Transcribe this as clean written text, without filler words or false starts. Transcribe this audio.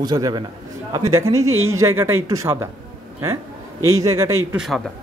বোঝা যাবে না। আপনি দেখেন এই যে এই জায়গাটা একটু সাদা, হ্যাঁ, এই জায়গাটা একটু সাদা।